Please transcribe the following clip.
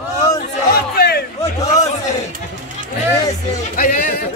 11, 8, 11, 13.